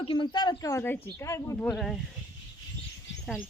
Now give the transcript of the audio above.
की मग चालत कवा जायची काय बोल. बर, चालतंय.